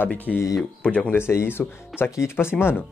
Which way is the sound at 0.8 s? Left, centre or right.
Left.